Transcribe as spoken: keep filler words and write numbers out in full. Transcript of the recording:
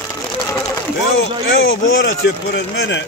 Evo, evo borac je pored mene.